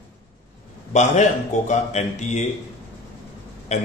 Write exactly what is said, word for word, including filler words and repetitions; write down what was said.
बारह अंकों का N T A.